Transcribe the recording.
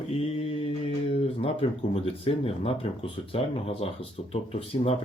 І в напрямку медицини, в напрямку соціального захисту, тобто всі напрямки.